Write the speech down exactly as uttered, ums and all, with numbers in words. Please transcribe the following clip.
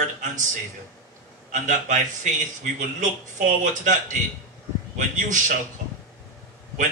And Savior, and that by faith we will look forward to that day when you shall come. When